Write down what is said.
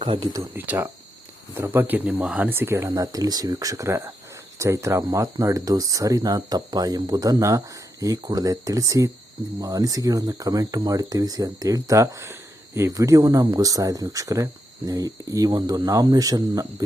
ಆಗಿದ್ದು ನಿಜ. ಇದರ ಬಗ್ಗೆ ನಿಮ್ಮ ಅನಿಸಿಕೆಗಳನ್ನು ತಿಳಿಸಿ ವೀಕ್ಷಕರೇ. ಚೈತ್ರ ಮಾತನಾಡಿದ್ದು ಸರಿನಾ ತಪ್ಪಾ ಎಂಬುದನ್ನು ಈ ಕೂಡಲೇ ತಿಳಿಸಿ, ನಿಮ್ಮ ಅನಿಸಿಕೆಗಳನ್ನು ಕಮೆಂಟ್ ಮಾಡಿ ತಿಳಿಸಿ ಅಂತ ಹೇಳ್ತಾ ಈ ವಿಡಿಯೋವನ್ನು ಮುಗಿಸ್ತಾ ಇದ್ದೀನಿ ವೀಕ್ಷಕರೇ. ಈ ಒಂದು ನಾಮಿನೇಷನ್.